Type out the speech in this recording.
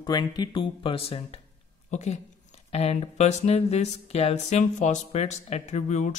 22%. Okay, and personally this calcium phosphates attributes.